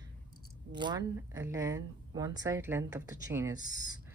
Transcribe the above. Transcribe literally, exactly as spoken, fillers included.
One length, one side length of the chain is.